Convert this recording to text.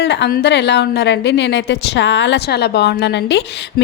అందరూ ఎలా ఉన్నారండి? నేనైతే చాలా చాలా బాగున్నానండి.